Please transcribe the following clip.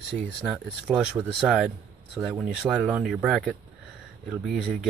See, it's flush with the side, so that when you slide it onto your bracket, it'll be easy to get.